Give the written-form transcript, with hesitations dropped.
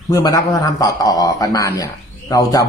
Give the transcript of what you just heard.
เมื่อมานับวัฒนธรรมต่อๆกันมาเนี่ย เราจะ